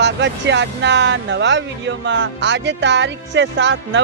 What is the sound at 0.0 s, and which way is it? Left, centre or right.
Speech, right.